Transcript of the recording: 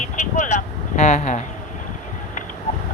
ঠিক বললাম? হ্যাঁ হ্যাঁ।